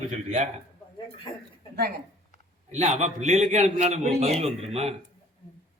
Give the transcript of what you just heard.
சொல்றியா? இந்தாங்க. இல்ல, அவ பிள்ளைகளுக்கே அனுப்பினாலும் பதில் வந்துருமா?